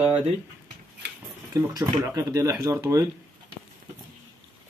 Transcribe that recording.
هادي كما كتشوفوا العقيق ديالها حجر طويل.